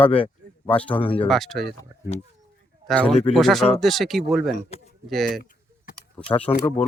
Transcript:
হবে, বাস্ট হয়ে যাবে। বাস্ট হয়ে যেতে পারে। তা এখন ছেলেপিলেরা- প্রশাসন উদ্দেশ্যে কি বলবেন যে? প্রশাসনকে বল।